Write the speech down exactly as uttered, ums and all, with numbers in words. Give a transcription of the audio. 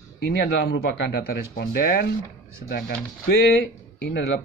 Ini adalah merupakan data responden, sedangkan B ini adalah